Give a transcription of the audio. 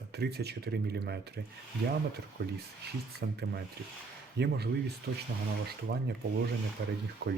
34 мм, діаметр коліс 6 см. Є можливість точного налаштування положення передніх коліс.